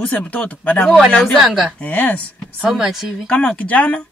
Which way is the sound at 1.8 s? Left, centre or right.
Left.